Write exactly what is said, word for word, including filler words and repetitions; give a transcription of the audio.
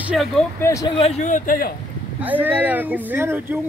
Chegou o peixe, chegou junto aí, ó. Aí, galera, com menos de um